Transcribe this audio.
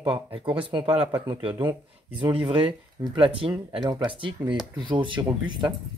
Elle correspond pas à la patte moteur. Donc, ils ont livré une platine, elle est en plastique, mais toujours aussi robuste, hein.